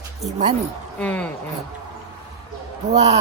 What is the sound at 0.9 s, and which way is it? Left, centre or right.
Speech, centre.